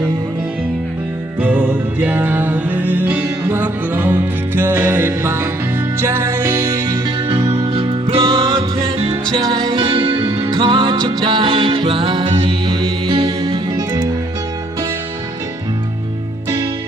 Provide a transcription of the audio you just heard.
โปรดอย่าลืมรักเราที่เคยปักใจ โปรดเห็นใจ ขอจงได้ปราณี